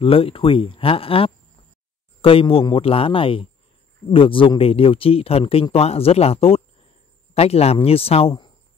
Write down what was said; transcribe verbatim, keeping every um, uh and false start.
Lợi thủy hạ áp. Cây muồng một lá này được dùng để điều trị thần kinh tọa rất là tốt. Cách làm như sau.